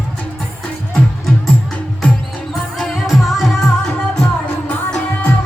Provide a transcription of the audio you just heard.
મને માયા લગાડી મારે.